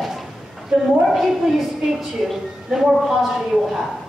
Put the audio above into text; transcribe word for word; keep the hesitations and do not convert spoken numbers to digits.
The more people you speak to, the more posture you will have.